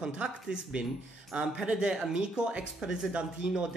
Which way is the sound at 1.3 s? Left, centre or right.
Right.